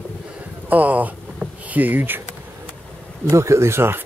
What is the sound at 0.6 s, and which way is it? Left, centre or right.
Speech, right.